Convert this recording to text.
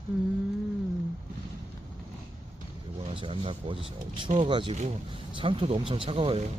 요건 아직 안 났고 어제 추워가지고 상토도 엄청 차가워요.